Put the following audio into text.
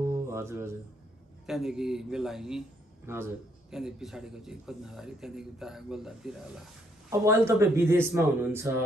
हजुर हजुर। त्यहाँदेखि बेलाही। हजुर। त्यहाँदेखि पछाडिको चाहिँ खोज्नाबारी, त्यहाँदेखि उता गोल्दातिर होला। अब अहिले तपाईँ विदेशमा हुनुहुन्छ।